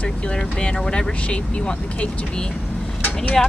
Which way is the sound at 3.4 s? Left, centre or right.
Centre.